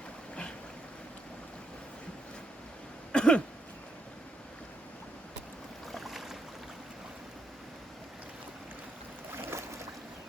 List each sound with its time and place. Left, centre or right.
3.1 s throat clearing: centre
5.9 s boat: centre
9.3 s boat: right